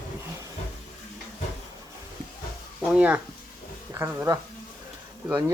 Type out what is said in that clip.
뽕이야, 가서 놀아. 이거.